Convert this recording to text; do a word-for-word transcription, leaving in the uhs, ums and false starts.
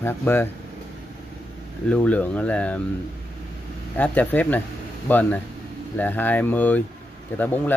hát pê. Lưu lượng là áp cho phép này, bền này là hai mươi cho tới bốn mươi lăm.